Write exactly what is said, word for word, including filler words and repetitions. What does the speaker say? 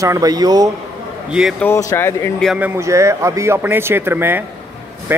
किसान भाइयों, ये तो शायद इंडिया में मुझे अभी अपने क्षेत्र में।